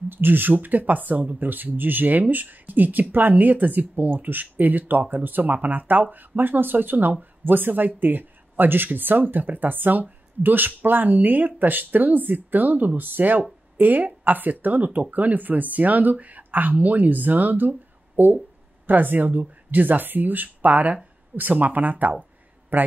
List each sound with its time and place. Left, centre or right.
0.1 s speech: right